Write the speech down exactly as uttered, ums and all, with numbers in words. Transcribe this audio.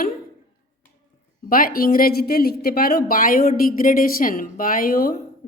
বা ইংরেজিতে লিখতে পারো বায়োডিগ্রেডেশন, বায়ো।